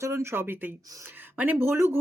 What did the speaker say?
আচরণ সবইতেই। মানে ভোলু।